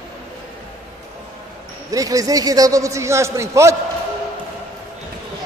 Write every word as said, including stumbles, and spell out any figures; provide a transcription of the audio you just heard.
Zrýchli, zrýchli, to musíš na šprint, poď!